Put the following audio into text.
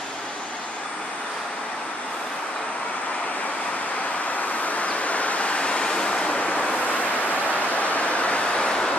(no speech)